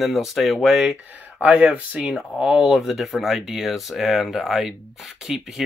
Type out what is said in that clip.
Then they'll stay away. I have seen all of the different ideas, and I keep